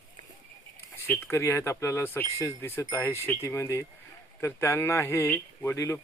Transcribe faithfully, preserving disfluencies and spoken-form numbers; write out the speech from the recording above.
शेतकरी आहेत, आपल्याला सक्सेस दिसत आहे शेतीमध्ये, तर त्यांना हे वडील.